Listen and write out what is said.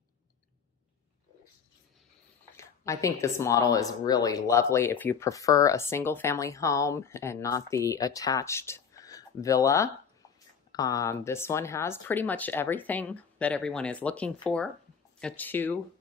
I think this model is really lovely if you prefer a single family home and not the attached villa. This one has pretty much everything that everyone is looking for. A 2